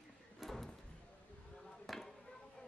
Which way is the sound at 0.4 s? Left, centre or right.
Centre.